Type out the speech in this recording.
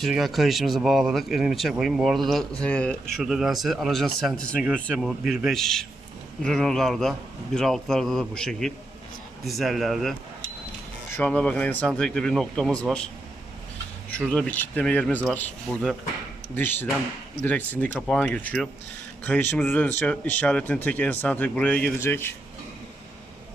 Trigger kayışımızı bağladık. Elimi çek bakayım. Bu arada da şurada ben size aracın sentesini göstereyim. Bu 1.5 Renault'larda, 1.6'larda da bu şekil. Dizellerde. Şu anda bakın ensantrikte bir noktamız var. Şurada bir kitleme yerimiz var. Burada dişliden direkt silindir kapağına geçiyor. Kayışımız üzerinde işaretin tek ensantrik buraya gelecek.